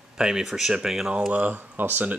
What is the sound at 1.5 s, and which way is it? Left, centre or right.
Speech, right.